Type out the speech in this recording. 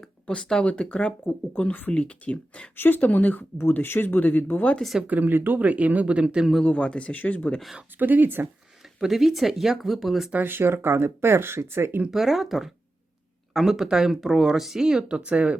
Поставити крапку у конфлікті. Щось там у них буде, щось буде відбуватися в Кремлі добре, і ми будемо тим милуватися, щось буде. Ось подивіться, подивіться, як випали старші аркани. Перший – це імператор, а ми питаємо про Росію, то це